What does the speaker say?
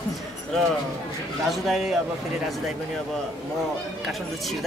र राजु दाई अब फेरि राजु दाई पनि अब म काठमाडौँ छिर्दा।